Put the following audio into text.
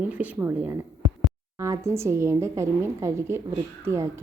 Fish മോളിയാണ്. ആദ്യം ചെയ്യേണ്ടത് കരിമീൻ കഴുകി വൃത്തിയാക്കി.